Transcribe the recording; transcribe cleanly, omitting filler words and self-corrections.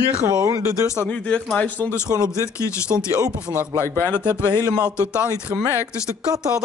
Hier gewoon, de deur staat nu dicht, maar hij stond dus gewoon op dit kiertje stond hij open vannacht blijkbaar. En dat hebben we helemaal totaal niet gemerkt. Dus de katten hadden